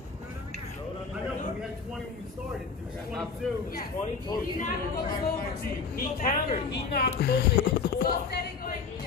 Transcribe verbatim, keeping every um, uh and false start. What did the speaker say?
Throw it on the ground. I know, but we had twenty when we started. There was twenty-two. Yes. Twenty total. He knocked those over. So He countered. He knocked both of his off. So instead of going.